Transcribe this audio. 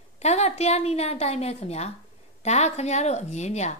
ဒါကတရားနည်းလမ်းအတိုင်းပဲခင်ဗျာ။ဒါကခင်ဗျားတို့အမြင်ဗျ။